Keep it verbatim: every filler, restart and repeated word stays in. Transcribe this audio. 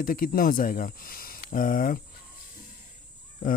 तो कितना हो जाएगा? आ,